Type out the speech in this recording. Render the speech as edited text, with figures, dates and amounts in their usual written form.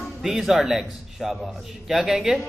These are legs. शाबाश। क्या कहेंगे?